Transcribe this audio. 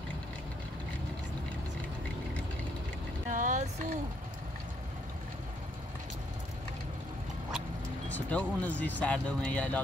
نازو. چطور اون زی سرده و یه.